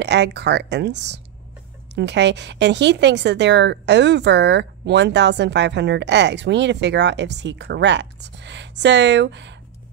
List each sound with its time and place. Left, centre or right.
0.0 s a woman's voice: right